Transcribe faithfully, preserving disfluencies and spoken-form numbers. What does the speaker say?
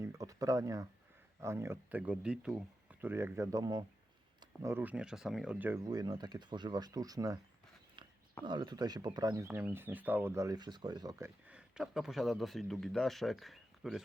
Od prania, ani od tego ditu, który, jak wiadomo, no różnie czasami oddziaływuje na takie tworzywa sztuczne. No ale tutaj się po praniu z nią nic nie stało, dalej wszystko jest ok. Czapka posiada dosyć długi daszek, który jest